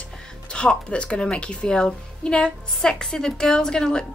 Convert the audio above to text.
Top that's going to make you feel, you know, sexy. The girls are going to look